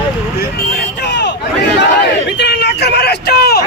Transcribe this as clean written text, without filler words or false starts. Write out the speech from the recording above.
మిత్రులను అక్రమ అరెస్టు.